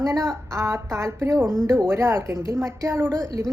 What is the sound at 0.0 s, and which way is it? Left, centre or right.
A woman's voice, right.